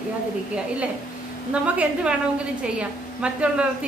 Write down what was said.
ചെയ്യാതിരിക്കുക, ഇല്ലേ? നമുക്ക് എന്ത് വേണമെങ്കിലും ചെയ്യാം. മറ്റുള്ളവർ.